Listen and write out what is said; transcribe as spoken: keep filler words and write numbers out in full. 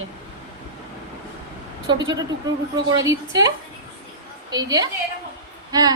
ছোট ছোট টুকরো টুকরো করে দিচ্ছে, এই যে। হ্যাঁ।